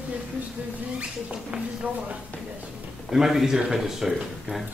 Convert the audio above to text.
Qu'il y ait plus de vie, que ce soit plus vivant dans l'articulation. It might be easier if I just show you. Can I?